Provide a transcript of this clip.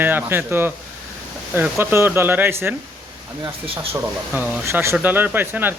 আপনি তো কত ডলারে আইছেন? আমি আসছি $700। ও, $700 পাইছেন। আর।